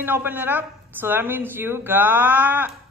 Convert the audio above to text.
Open it up. So that means you got.